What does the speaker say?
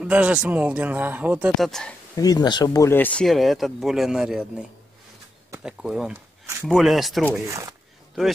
Даже с молдинга. Вот этот видно, что более серый, этот более нарядный. Такой он более строгий. То есть.